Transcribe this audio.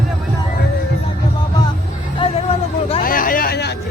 બાબા.